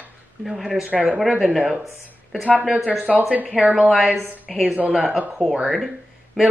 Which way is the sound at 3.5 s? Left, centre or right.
Right.